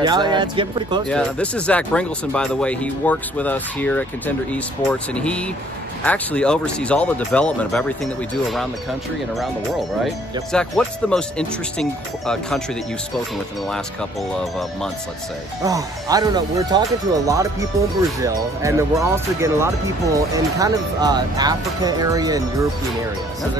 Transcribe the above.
Yeah, it's getting pretty close. Yeah, this is Zach Bryngelson, by the way. He works with us here at Contender Esports, and he actually oversees all the development of everything that we do around the country and around the world, right? Yep. Zach, what's the most interesting country that you've spoken with in the last couple of months, let's say? Oh, I don't know. We're talking to a lot of people in Brazil, and then we're also getting a lot of people in kind of Africa area and European area. So